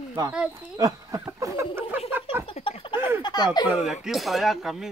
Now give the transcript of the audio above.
Va. Así. Pero de aquí para allá camina.